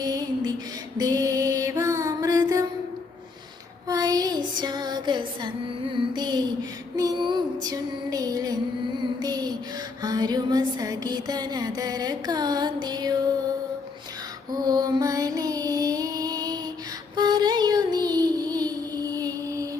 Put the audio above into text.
ദേവാമൃതം വൈശാഖസന്ധി നിൻചുണ്ടിലെന്തേ അരുമസഖിതനതര കാന്തിയോ? ഓമലേ, പറയു നീ.